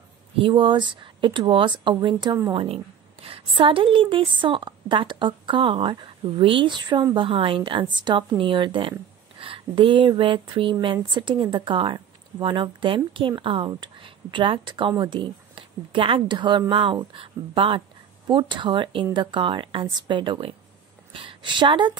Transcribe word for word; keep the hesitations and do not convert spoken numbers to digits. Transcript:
He was, it was a winter morning. Suddenly they saw that a car raced from behind and stopped near them. There were three men sitting in the car. One of them came out, dragged Kaumudi, gagged her mouth, but put her in the car and sped away. Sharat.